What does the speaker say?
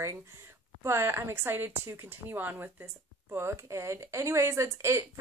But I'm excited to continue on with this book. And anyways, that's it.